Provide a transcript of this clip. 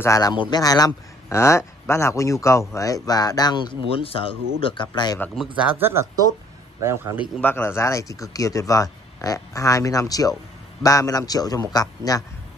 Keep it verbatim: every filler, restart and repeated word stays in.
Dài là một mét hai lăm. Đấy, bác nào có nhu cầu đấy, và đang muốn sở hữu được cặp này và cái mức giá rất là tốt. Và em khẳng định với bác là giá này thì cực kỳ tuyệt vời. Đấy, hai mươi lăm triệu, ba mươi lăm triệu cho một cặp nha.